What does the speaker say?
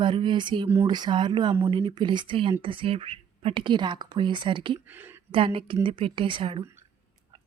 బరువేసి 3 సార్లు ఆ మునిని పిలిస్తే ఎంతసేపటికి రాకపోయేసరికి దాన్ని కింద పెట్టేశాడు.